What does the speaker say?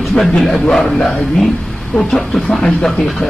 تبدل أدوار اللاعبين وتعطي 12 دقيقة.